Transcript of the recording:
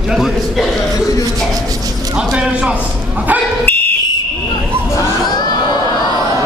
Judges. 判定お願いします。